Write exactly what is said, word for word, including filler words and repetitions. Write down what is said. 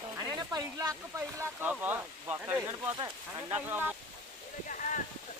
అనే పైకి లాక్కు పైకి లాక్కు. బొక్క పోతాయి.